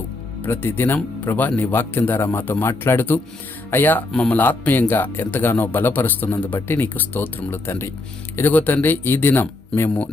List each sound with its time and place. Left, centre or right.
0.4 s speech: left
4.1 s speech: centre
4.4 s speech: left